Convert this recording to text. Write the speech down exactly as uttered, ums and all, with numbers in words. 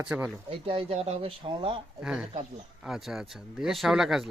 আচ্ছা, ভালো। এইটা এই জায়গাটা হবে শ্যাওলা, এটা হ্যাঁ। হচ্ছে কাজলা। আচ্ছা আচ্ছা, দিয়ে শ্যাওলা কাজলা।